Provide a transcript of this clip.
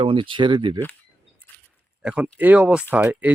উনি ছেড়ে দিবে। এখন এই অবস্থায় এই